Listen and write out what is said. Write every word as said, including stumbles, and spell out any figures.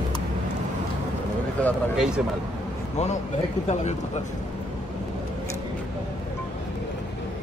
¿Qué hice mal? No, no, deje que usted la abierto atrás.